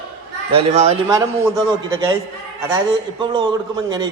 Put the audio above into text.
വലിമാനെ മൂന്ത നോക്കിയിട്ട് ഗൈസ്, അതായത് ഇപ്പൊ വ്ലോഗ് എടുക്കുമ്പോ ഇങ്ങനെ.